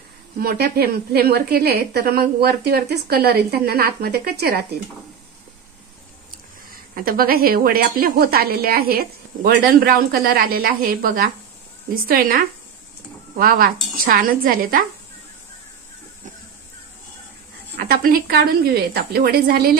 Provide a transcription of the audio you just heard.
मोठ्या फ्लेमवर केले तर मग वरती वरतीच कलर येईल त्यांना, आतमध्ये कच्चे राहतील. आता बघा हे वडे आपले होत आलेले आहेत, golden brown colour आलेला आहे बघा, दिसतोय ना? वा वा, छानच झाले. आता आपण हे काढून घेऊयात. आपले वडे झालेले.